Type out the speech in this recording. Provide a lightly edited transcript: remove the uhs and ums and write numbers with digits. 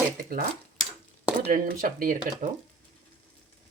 சேர்த்துக்கலாம். ஒரு 2 நிமிஷம் அப்படியே இருக்கட்டும்.